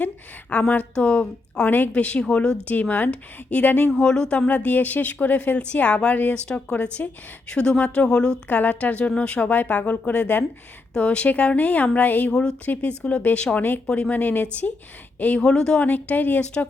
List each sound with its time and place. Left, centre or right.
0.5 s a woman's voice: left
2.9 s a woman's voice: left
3.9 s a woman's voice: centre
8.4 s a woman's voice: left
12.3 s speech: centre
12.6 s a woman's voice: left
13.8 s a woman's voice: centre
15.4 s speech: centre
15.9 s a woman's voice: left